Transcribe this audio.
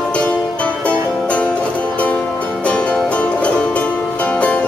(no speech)